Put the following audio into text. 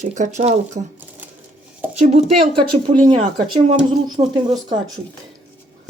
Чи качалка, чи бутилка, чи поліняка. Чим вам зручно, тим розкачуйте.